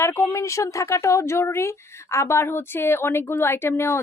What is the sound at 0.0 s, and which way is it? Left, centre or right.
A woman's voice, left.